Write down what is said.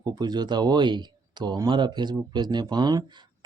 ઉપર જોતા હોય તો અમારા ફેસબુક પેજને પણ.